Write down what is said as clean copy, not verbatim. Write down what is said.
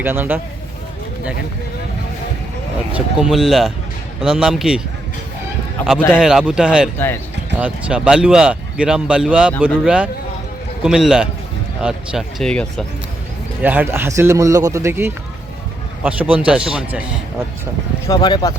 ঠিকানাটা? দেখেন। আচ্ছা, কুমিল্লা। ওনার নাম কি? আবু তাহের। আবু তাহের। তাহের। আচ্ছা, বালুয়া গ্রাম, বালুয়া, বরুড়া, কুমিল্লা। আচ্ছা, ঠিক আছে। হাসিলের মূল্য কত দেখি? 550। 550। আচ্ছা। সবারে।